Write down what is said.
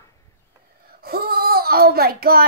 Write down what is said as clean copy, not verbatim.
Oh my god.